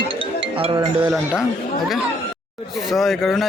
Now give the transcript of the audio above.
62,000 అంట. Okay, so ఇక్కడ ఉన్న.